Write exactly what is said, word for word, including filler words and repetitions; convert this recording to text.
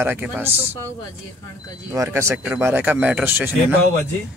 बारह के पास, पाव भाजी खान का जी। द्वारका सेक्टर बारह का मेट्रो स्टेशन है ना। पाव भाजी।